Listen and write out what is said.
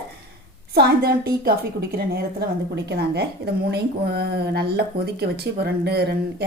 சாயந்தரம் tea coffee குடிக்கிற நேரத்தில் வந்து குடிக்கலாங்க. இதை மூணையும் நல்லா கொதிக்க வச்சு இப்போ ரெண்டு.